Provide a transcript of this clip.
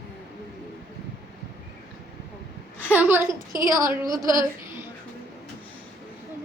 আমার কি অদ্ভুত ভাবে।